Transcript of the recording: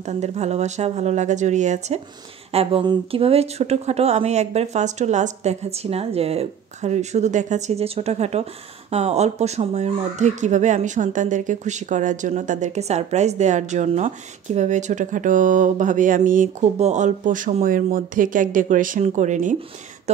সন্তানদের ভালোবাসা ভালো লাগা জড়িয়ে আছে। এবং কিভাবে ছোটোখাটো, আমি একবারে first to last দেখাচ্ছি না, যে শুধু দেখাচ্ছি যে ছোটোখাটো অল্প সময়ের মধ্যে কিভাবে আমি সন্তানদেরকে খুশি করার জন্য, তাদেরকে সারপ্রাইজ দেওয়ার জন্য কিভাবে ছোটোখাটোভাবে আমি খুব অল্প সময়ের মধ্যে কেক ডেকোরেশন করে নিই। তো।